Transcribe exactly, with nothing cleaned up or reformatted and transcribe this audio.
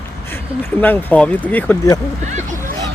นั่งผอมอยู่ตรงนี้คนเดียว